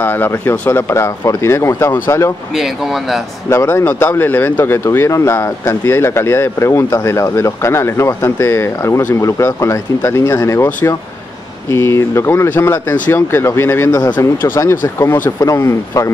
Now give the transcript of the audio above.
La región sola para Fortinet. ¿Cómo estás, Gonzalo? Bien, ¿cómo andás? La verdad es notable el evento que tuvieron, la cantidad y la calidad de preguntas de los canales, ¿no? Bastante, algunos involucrados con las distintas líneas de negocio. Y lo que a uno le llama la atención, que los viene viendo desde hace muchos años, es cómo se fueron